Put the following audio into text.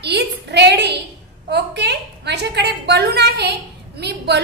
Is ready. Okay, माझ्याकडे balloon आहे, मी balloon.